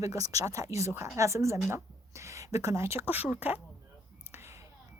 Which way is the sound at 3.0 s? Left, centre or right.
Right.